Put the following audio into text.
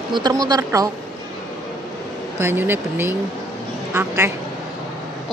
Muter-muter tok. Banyune bening, akeh.